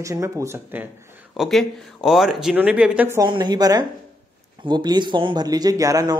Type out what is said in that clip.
Section में पूछ सकते हैं। ओके, और जिन्होंने भी अभी तक फॉर्म नहीं भरा है वो प्लीज फॉर्म भर लीजिए। 11